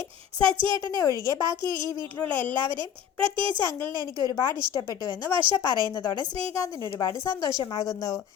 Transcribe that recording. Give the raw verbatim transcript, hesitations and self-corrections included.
സച്ചിയേട്ടനെ ഒഴികെ ബാക്കി ഈ വീട്ടിലുള്ള എല്ലാവരെയും, പ്രത്യേകിച്ച് അങ്കിളിനെ എനിക്ക് ഒരുപാട് ഇഷ്ടപ്പെട്ടു എന്ന് വർഷ പറയുന്നതോടെ ശ്രീകാന്തിന് ഒരുപാട് സന്തോഷമാകുന്നു.